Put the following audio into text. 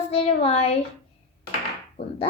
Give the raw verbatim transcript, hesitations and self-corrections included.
Gözleri var. Bunda.